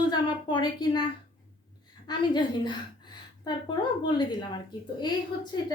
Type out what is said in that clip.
জামা পরে কি না আমি জানি না, তারপরও বলে দিলাম আর কি। তো এই হচ্ছে এটা।